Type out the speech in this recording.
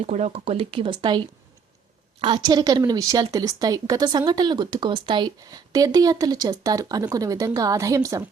కూడా ఒక కొలిక్కి వస్తాయి. ఆశ్చర్యకరమైన విషయాలు తెలుస్తాయి. గత సంఘటనలు గుర్తుకు వస్తాయి. తీర్థయాత్రలు చేస్తారు. అనుకున్న విధంగా ఆదాయం.